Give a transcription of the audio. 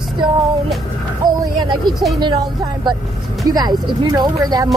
Stone Olean. I keep saying it all the time, but you guys, if you know where that